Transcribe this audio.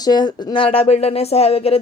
असे नारडा बिल्डरने सह्या वगैरे.